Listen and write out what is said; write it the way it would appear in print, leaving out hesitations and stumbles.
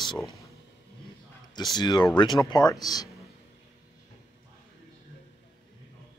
So this is the original parts.